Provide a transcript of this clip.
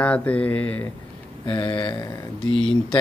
Di